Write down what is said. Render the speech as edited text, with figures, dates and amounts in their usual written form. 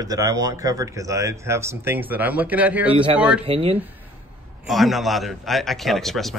That I want covered because I have some things that I'm looking at here on this You have an board. opinion? Oh, I'm not allowed to. I can't express my.